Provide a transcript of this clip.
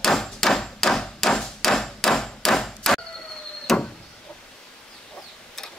(no speech)